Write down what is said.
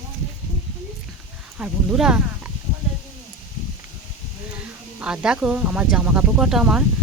আর বন্ধুরা, আর দেখো আমার জামা কাপড় কটা আমার।